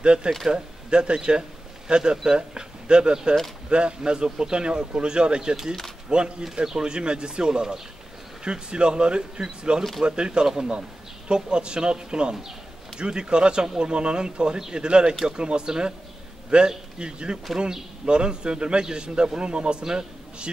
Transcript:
DTK, DTK, HDP, DBP ve Mezopotamya Ekoloji Hareketi Van İl Ekoloji Meclisi olarak Türk Silahlı Kuvvetleri tarafından top atışına tutulan Cudi Karaçam ormanlarının tahrip edilerek yakılmasını ve ilgili kurumların söndürme girişiminde bulunmamasını.